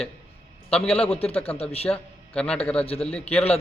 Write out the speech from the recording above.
ತಮಗೆಲ್ಲ ಗೊತ್ತಿರ್ತಕ್ಕಂಥ ವಿಷಯ, ಕರ್ನಾಟಕ ರಾಜ್ಯದಲ್ಲಿ ಕೇರಳ.